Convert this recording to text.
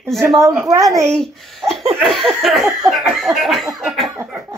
And some old granny.